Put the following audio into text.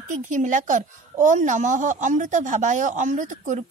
घी मिलाकर ओम नमः अमृत भावाय अमृत।